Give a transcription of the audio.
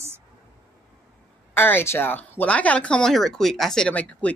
All right, y'all. Well, I got to come on here real quick. I said to make it quick.